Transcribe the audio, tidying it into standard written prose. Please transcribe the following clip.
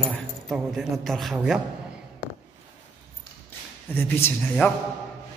طول لأن الدار خاوية. هذا بيت هنايا.